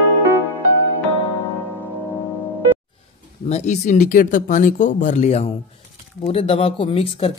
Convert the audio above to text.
मैं इस इंडिकेट तक पानी को भर लिया हूँ। पूरे दवा को मिक्स कर।